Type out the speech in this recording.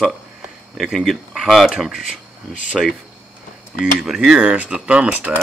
It can get high temperatures. It's safe to use. But here is the thermostat.